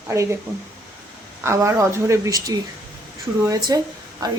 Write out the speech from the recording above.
আর এই দেখুন আবার অঝরে বৃষ্টি শুরু হয়েছে। আর।